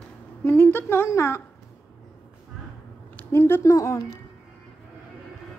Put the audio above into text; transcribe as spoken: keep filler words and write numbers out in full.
Nindot noon na. Nindot noon.